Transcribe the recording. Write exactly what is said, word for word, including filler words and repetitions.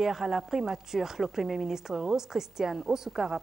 Hier à la primature, le Premier ministre Rose Christiane Ossouka.